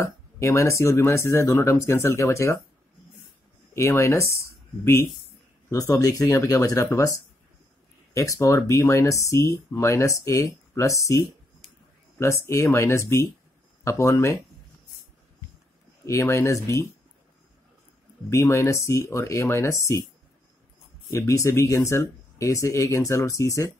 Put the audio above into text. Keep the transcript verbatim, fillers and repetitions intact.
ए minus सी और B minus सी से दोनों टर्म्स कैंसिल, क्या बचेगा ए माइनस बी। दोस्तों आप देखिए यहाँ पे क्या बच रहा है अपने पास, x power b minus c minus a plus c plus a minus b upon में a minus b, b minus c और ए माइनस सी। ये बी से बी कैंसिल, ए से ए कैंसिल और सी से।